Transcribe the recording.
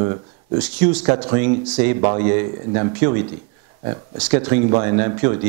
skew scattering, say, by an impurity. Scattering by an impurity.